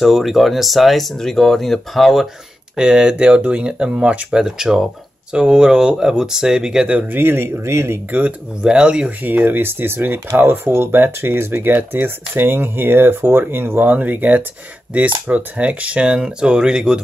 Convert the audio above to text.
So regarding the size and regarding the power, they are doing a much better job. So overall, I would say we get a really, really good value here with these really powerful batteries. We get this thing here, 4-in-1. We get this protection. So really good.